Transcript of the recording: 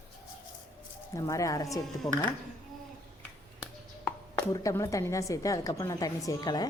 இந்த மாதிரி அரைச்சி எடுத்துக்கோங்க. ஒரு டம்ளர் தண்ணி தான் சேர்த்து, அதுக்கப்புறம் நான் தண்ணி சேர்க்கலை.